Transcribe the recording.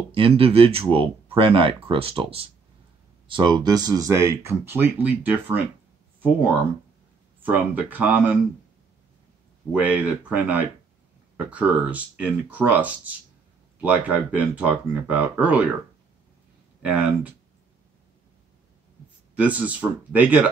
Individual prehnite crystals. So this is a completely different form from the common way that prehnite occurs in crusts, like I've been talking about earlier. And this is from, they get